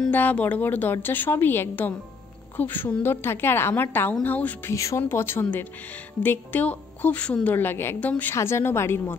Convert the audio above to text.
বড় বড় দরজা সবই একদম খুব সুন্দর থাকে। আর আমার টাউন হাউস ভীষণ পছন্দের, দেখতেও খুব সুন্দর লাগে, একদম সাজানো বাড়ির মতো।